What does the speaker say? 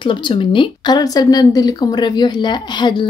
طلبتوا مني. قررت البنات ندير لكم ال review على هاد.